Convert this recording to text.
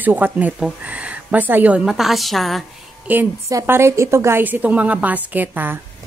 Sukat nito. Basta yon, mataas siya. And separate ito guys, itong mga basket ha.